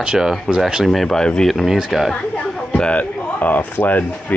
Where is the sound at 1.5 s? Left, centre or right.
Centre.